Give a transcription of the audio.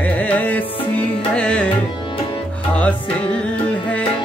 ऐसी है हासिल है।